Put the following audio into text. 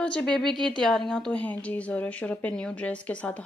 जी baby की तैयारियां तो हैं जी ज़ोरों शोरों पे, न्यू ड्रेस के साथ।